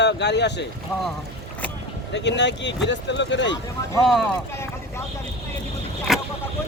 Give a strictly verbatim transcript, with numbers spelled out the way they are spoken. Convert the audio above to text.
গাড়ি আসে। হ্যাঁ। এটা কি নাকি গৃহস্থের লোকেরাই? হ্যাঁ।